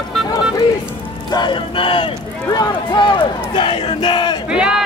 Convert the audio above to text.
No peace! Say your name! Breonna Taylor! Say your name! Breonna.